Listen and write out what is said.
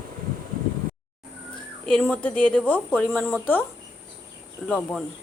এর মধ্যে দিয়ে দেব পরিমাণ মতো লবণ।